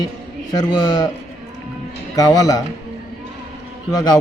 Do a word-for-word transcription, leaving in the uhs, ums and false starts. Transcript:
सर्व गावाला किंवा गाव.